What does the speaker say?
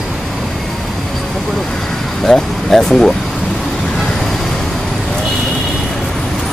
Fungua.